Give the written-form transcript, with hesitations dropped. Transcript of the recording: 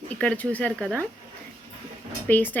ఇక్కడ చూసారు కదా, పేస్ట్.